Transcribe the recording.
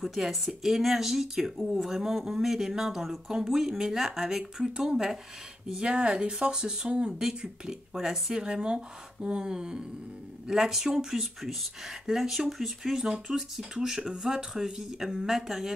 Côté assez énergique où vraiment on met les mains dans le cambouis, mais là avec Pluton, ben, les forces sont décuplées. Voilà, c'est vraiment l'action plus plus. L'action plus plus dans tout ce qui touche votre vie matérielle.